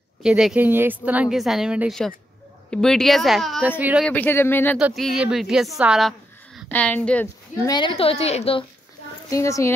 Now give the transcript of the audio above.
ये देखें, ये इस तरह के cinematic show BTS है। तस्वीरों के पीछे जब मेहनत होती है, ये BTS सारा। एंड मैंने भी थोड़ी सी एक दो तीन तस्वीरें।